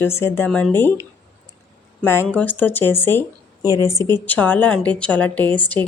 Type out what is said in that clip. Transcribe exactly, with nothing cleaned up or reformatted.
చూసేద్దామండి. మ్యాంగోస్తో చేసే ఈ రెసిపీ చాలా అంటే చాలా టేస్టీ.